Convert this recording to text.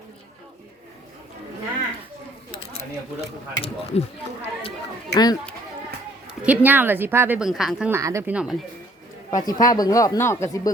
อัน คลิปยาวเลยสิพาไปเบิ่งข้างทางหน้าเด้อพี่น้องบัดนี้ ว่าสิพาเบิ่งรอบนอกก็สิเบิ่ง